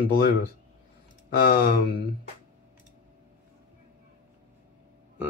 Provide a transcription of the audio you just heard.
Believe it.